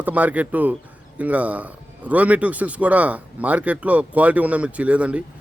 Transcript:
Market ఇంకా రోమి 26 కూడా మార్కెట్లో క్వాలిటీ ఉన్న మిర్చి లేదండి.